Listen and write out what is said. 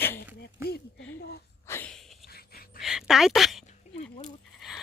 แตกนี่อีกสองดอก ตายตาย อุ้ยหัวหลุด